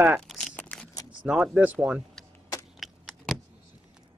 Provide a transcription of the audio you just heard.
Packs. It's not this one.